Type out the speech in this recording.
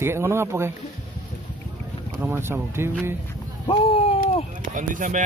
Dikek ngono ngapa kae? Ora mas sambung dhewe. Oh, Kondi sampean.